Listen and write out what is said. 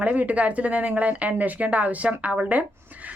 വീട്ടുകാര്യത്തിൽ നിങ്ങൾ അന്വേഷിക്കേണ്ട ആവശ്യം അവളുടെ.